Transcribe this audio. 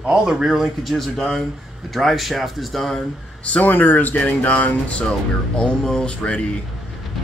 All the rear linkages are done, the drive shaft is done, cylinder is getting done, so we're almost ready.